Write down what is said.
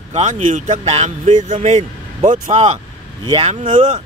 Có nhiều chất đạm, vitamin, phosphor, giảm ngứa.